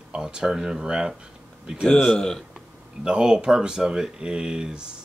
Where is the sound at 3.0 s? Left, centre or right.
Centre.